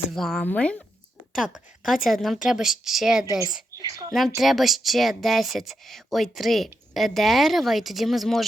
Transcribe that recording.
З вами. Так, Катя, нам треба ще десь. Нам треба ще 10, ой, 3 дерева, і тоді ми зможемо.